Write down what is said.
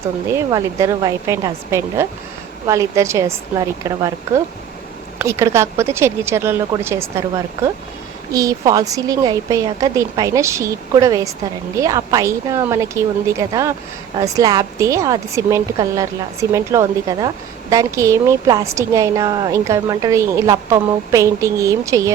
వాళ్ళిద్దరు wife and husband, వాళ్ళిద్దరు చేస్తున్నారు ఇక్కడ వర్క్. ఇక్కడ కాకపోతే చెంగిచెర్లలో కూడా చేస్తారు వర్క్. ఈ ఫాల్ సీలింగ్ అయిపోయాక దీనిపైన షీట్ కూడా వేస్తారండి. ఆ పైన మనకి ఉంది కదా స్లాబ్ది, అది సిమెంట్ కలర్లా సిమెంట్లో ఉంది కదా, దానికి ఏమి ప్లాస్టింగ్ అయినా ఇంకా ఏమంటారు లప్పము పెయింటింగ్ ఏం చెయ్యరు.